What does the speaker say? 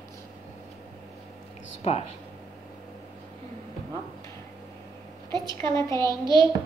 Süper. Hop. Bu da çikolata rengi.